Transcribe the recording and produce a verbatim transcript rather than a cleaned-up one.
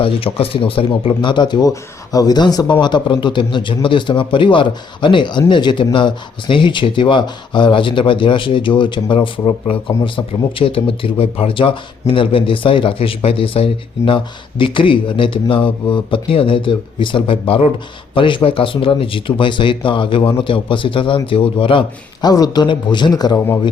આજે ચોક્કસથી નવસારીમાં ઉપલબ્ધ ન હતા. તેઓ અ, વિધાનસભામાં હતા, પરંતુ તેમનો જન્મદિવસ તેમના પરિવાર અને અન્ય જે તેમના સ્નેહી છે તેવા અ, રાજેન્દ્રભાઈ દેરાસરે, જેઓ ચેમ્બર ઓફ કોમર્સના પ્રમુખ છે, તેમજ ધીરુભાઈ ભાડજા, મિનલબેન દેસાઈ, રાકેશભાઈ દેસાઈના દીકરી અને તેમના અ, પત્ની અને તે વિશાલભાઈ બારોટ, પરેશભાઈ કાસુંદ્રા અને જીતુભાઈ સહિતના આગેવાનો ત્યાં ઉપસ્થિત હતા અને તેઓ દ્વારા આ વૃદ્ધોને ભોજન કરાવવામાં આવ્યું.